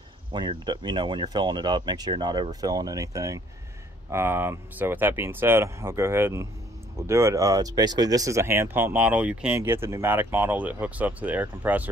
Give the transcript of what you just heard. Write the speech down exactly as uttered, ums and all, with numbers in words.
When you're, you know, when you're filling it up, make sure you're not overfilling anything. Um, so with that being said, I'll go ahead and we'll do it. Uh, it's basically, this is a hand pump model. You can get the pneumatic model that hooks up to the air compressor.